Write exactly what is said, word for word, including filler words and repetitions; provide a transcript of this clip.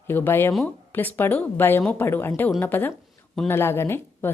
ఇక భయము ప్లస్ పడు, భయము పడు అంటే ఉన్న పదం ఉన్నలాగానే.